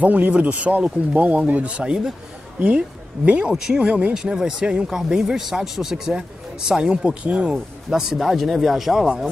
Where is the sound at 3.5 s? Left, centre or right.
Centre.